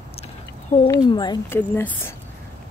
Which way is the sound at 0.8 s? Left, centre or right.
Centre.